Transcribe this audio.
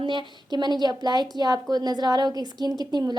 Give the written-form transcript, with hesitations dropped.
है कि मैंने ये अप्लाई किया, आपको नज़र आ रहा हो कि स्किन कितनी।